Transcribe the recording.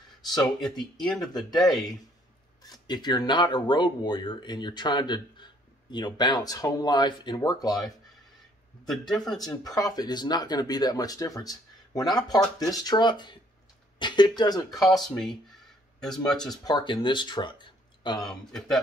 So at the end of the day, if you're not a road warrior and you're trying to, balance home life and work life, the difference in profit is not going to be that much difference. When I park this truck, it doesn't cost me as much as parking this truck, if that